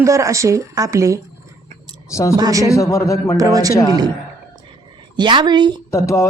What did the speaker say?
सुंदर असे आपले संस्कृती भाषण समर्थक मंडळाच्या प्रवचन दिले. यावेळी तत्वावर.